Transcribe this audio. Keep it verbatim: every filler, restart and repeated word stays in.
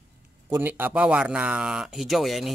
Kuning apa warna hijau ya, ini.